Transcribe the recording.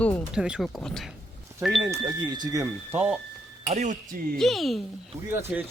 되게 좋을 것 같아요. 저희는 여기 지금 더 아리우찌. 예! 우리가 제일